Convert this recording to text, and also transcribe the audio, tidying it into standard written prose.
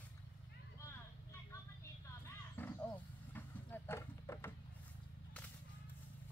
Ồ, là.